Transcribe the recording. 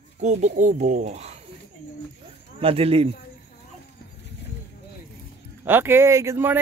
Kubo-kubo. Madilim. Okay, good morning.